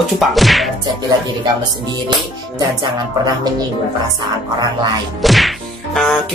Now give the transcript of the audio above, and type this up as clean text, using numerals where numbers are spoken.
Cupang. Jadilah diri kamu sendiri dan jangan pernah menyinggung perasaan orang lain.